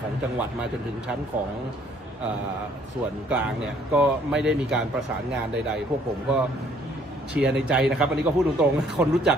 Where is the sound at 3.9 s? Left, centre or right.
Centre.